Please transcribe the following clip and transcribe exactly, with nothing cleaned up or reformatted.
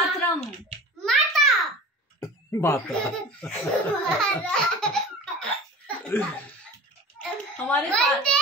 मातरम। माता। माता। हमारे।